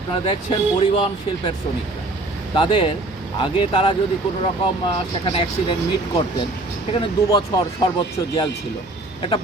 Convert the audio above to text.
আপনারা দেখছেন পরিবহন শিল্পের শ্রমিকরা, তাদের আগে তারা যদি কোনো রকম সেখানে অ্যাক্সিডেন্ট মিট করতেন, সেখানে 2 বছর সর্বোচ্চ জেল ছিল। এটা।